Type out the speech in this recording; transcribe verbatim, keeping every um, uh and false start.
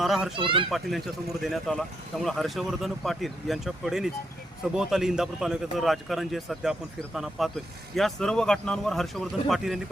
नारा हर्षवर्धन पाटील यांच्यासमोर देण्यात आला. त्यामुळे हर्षवर्धन पाटील यांच्या कडेनेच सभोवताली इंदापूर तालुक्याचं राजकारण जे सध्या आपण फिरताना पाहतोय, या सर्व घटनांवर हर्षवर्धन पाटील यांनी.